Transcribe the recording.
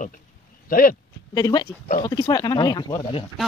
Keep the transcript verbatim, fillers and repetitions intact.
سيد. ده دلوقتي حط كيس ورق كمان عليها. آه كيس ورق عليها. آه.